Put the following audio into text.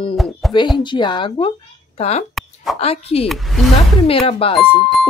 verde água, tá? Aqui na primeira base,